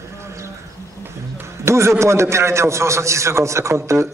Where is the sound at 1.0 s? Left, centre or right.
Right.